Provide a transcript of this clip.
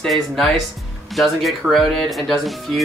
Stays nice, doesn't get corroded, and doesn't fuse.